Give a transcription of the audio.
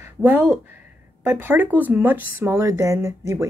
Well, by particles much smaller than the wave.